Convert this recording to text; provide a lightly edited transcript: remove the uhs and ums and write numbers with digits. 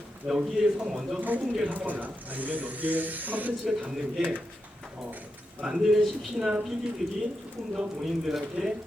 여기에서 먼저 선공개를 하거나 아니면 여기에 컨텐츠를 담는 게 만드는 CP나 PD들이 조금 더 본인들한테.